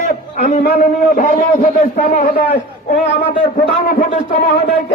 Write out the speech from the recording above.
আমি মাননীয় ধর্ম উপদেষ্টা মহোদয় ও আমাদের প্রধান উপদেষ্টা মহোদয়কে।